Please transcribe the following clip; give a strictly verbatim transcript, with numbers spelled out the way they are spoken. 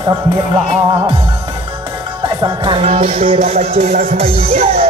ភាពល្អតែសំខាន់មុនពេលរំដល់ជើងឡើងស្មី។